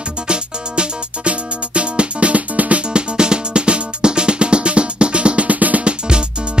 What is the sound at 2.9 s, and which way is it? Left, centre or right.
Music, right.